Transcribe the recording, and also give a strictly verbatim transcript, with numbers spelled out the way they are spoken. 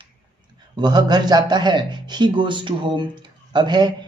वह घर जाता है, He goes to home. अब है।